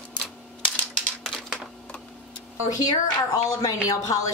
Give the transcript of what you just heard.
So here are all of my nail polish.